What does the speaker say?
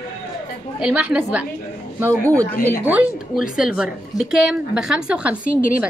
المحبس بقى موجود ال gold وال silver بكام؟ ب 55 جنيه بس.